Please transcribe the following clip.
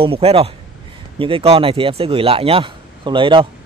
Mục hết rồi. Những cái con này thì em sẽ gửi lại nhá, không lấy đâu.